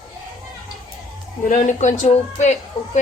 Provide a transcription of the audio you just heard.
ఇందులోని కొంచెం ఉప్పు.